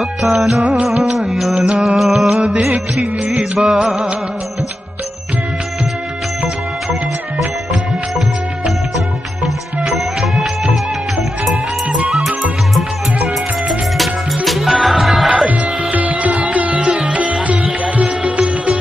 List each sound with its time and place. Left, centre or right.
0.0 s music: centre
3.5 s music: centre
6.4 s music: centre
8.6 s music of bollywood: centre
12.1 s music: centre
15.9 s music: right